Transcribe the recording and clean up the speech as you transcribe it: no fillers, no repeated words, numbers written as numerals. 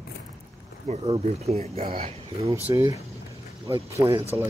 I'm an urban plant guy, you know what I'm saying? I like plants, I like